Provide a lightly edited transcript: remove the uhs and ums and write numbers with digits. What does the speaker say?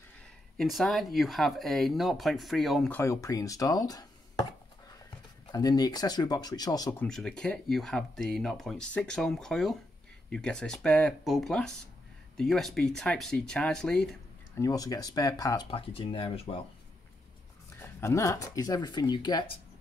Inside you have a 0.3 ohm coil pre-installed, and in the accessory box, which also comes with the kit, you have the 0.6 ohm coil, you get a spare bulb glass, the USB Type-C charge lead, and you also get a spare parts package in there as well. And that is everything you get.